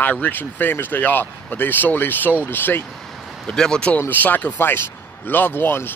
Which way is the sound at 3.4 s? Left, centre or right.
Centre.